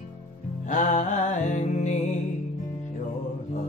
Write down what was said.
I need your love.